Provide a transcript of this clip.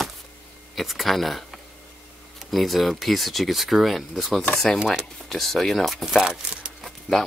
It's kind of needs a piece that you could screw in. This one's the same way, just so you know. In fact, that